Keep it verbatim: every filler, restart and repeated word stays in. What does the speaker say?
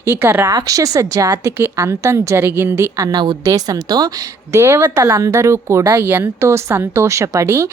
ఇక రాక్షస జాతికి అంతం జరిగింది అన్న ఉద్దేశంతో దేవతలందరూ కూడా ఎంతో సంతోషపడి.